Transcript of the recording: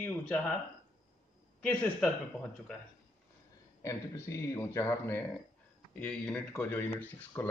ऊंचाहार किस स्तर पर पहुंच चुका है? एनटीपीसी ऊंचाहार ने ये यूनिट को, जो यूनिट 6 को